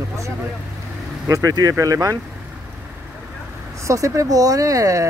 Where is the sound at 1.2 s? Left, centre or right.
Right.